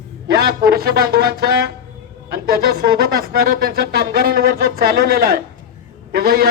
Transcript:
या कुरेशी बांधवांच्या आणि त्याच्या सोबत असणाऱ्या त्यांच्या कामगारांवर जो चालवलेला आहे, त्याचा या.